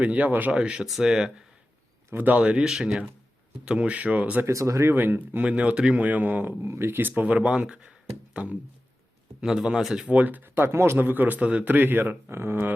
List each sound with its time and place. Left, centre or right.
0.0 s speech: centre
2.1 s speech: right
4.4 s a man's voice: right
5.5 s a man's voice: centre
7.2 s speech: centre
10.1 s a man's voice: right